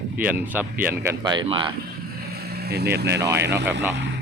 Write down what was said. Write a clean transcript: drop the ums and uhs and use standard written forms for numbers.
เปลี่ยนสับเปลี่ยนกันไปมา นิดๆหน่อยๆเนาะครับเนาะ